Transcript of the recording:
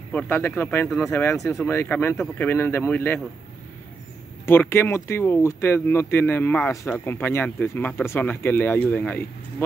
Por tal de que los pacientes no se vean sin su medicamento porque vienen de muy lejos. ¿Por qué motivo usted no tiene más acompañantes, más personas que le ayuden ahí?